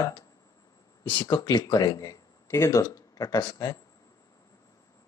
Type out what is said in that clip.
इसी को क्लिक करेंगे। ठीक है दोस्त, टाटा स्काई।